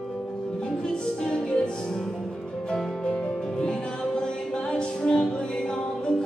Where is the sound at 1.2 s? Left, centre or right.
Centre.